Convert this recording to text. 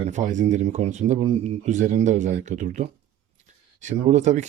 Yani faiz indirimi konusunda bunun üzerinde özellikle durdu. Şimdi burada tabii ki